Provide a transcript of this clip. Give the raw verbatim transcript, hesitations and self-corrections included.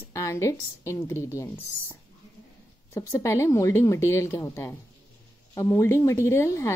And its ingredients. सबसे पहले moulding material क्या होता है? A molding material.